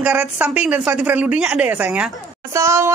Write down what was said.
Karet samping dan sliding prelude-nya ada ya sayang ya. Assalamualaikum.